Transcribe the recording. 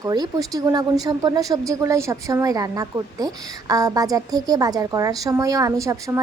করি পুষ্টি গুণাগুণ সম্পন্ন সবজিগুলোই সবসময় রান্না করতে। বাজার থেকে বাজার করার সময়ও আমি সবসময়।